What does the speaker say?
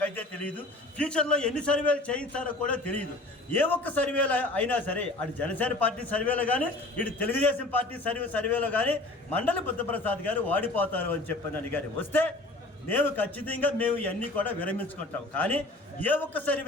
అయితే తెలియదు. ఫ్యూచర్లో ఎన్ని సర్వేలు చేయిస్తారో కూడా తెలియదు. ఏ ఒక్క సర్వేలో అయినా సరే, అటు జనసేన పార్టీ సర్వేలో కానీ ఇటు తెలుగుదేశం పార్టీ సర్వేలో కానీ మండలి బుద్ధప్రసాద్ గారు వాడిపోతారు అని చెప్పని గారు వస్తే మేము ఖచ్చితంగా ఇవన్నీ కూడా విరమించుకుంటాం. కానీ ఏ ఒక్క సర్వే